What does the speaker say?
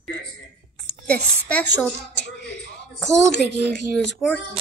The special cold they gave you is working.